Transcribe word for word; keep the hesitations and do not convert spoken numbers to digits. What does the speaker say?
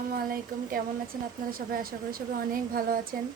আসসালামু আলাইকুম, কেমন আছেন আপনারা সবাই? আশা করি সবাই অনেক ভালো আছেন।